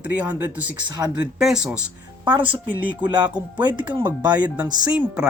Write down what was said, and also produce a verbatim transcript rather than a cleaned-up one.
three hundred to six hundred pesos para sa pelikula kung pwede kang magbayad ng same price?